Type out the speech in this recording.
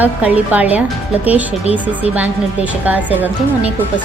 Kallipalya Lokesh, DCC bank ನಿರ್ದೇಶಕ ಸೇರಿದಂತೆ ಅನೇಕ.